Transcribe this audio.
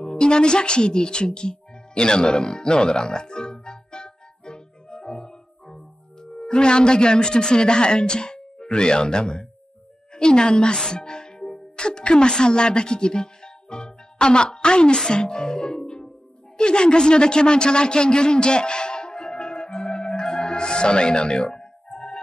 İnanacak şey değil çünkü. İnanırım, ne olur anlat. Rüyamda görmüştüm seni daha önce. Rüyanda mı? İnanmazsın. Tıpkı masallardaki gibi. Ama aynı sen. Birden gazinoda keman çalarken görünce... Sana inanıyorum.